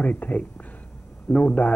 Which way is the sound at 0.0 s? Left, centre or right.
Left.